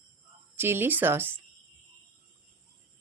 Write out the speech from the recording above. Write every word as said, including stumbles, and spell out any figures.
Chilli sauce.